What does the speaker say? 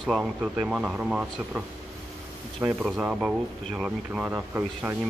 Slámu, kterou tady má na hromádce víceméně pro zábavu, protože hlavní krmná dávka visí na jedním.